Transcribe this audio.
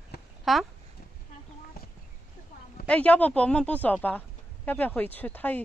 啊？哎，要不我们不走吧？要不要回去？太。